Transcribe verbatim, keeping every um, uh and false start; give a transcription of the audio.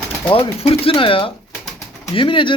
Abi fırtına ya. Yemin ederim.